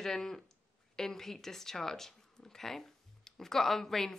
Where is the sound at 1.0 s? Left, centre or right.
Centre.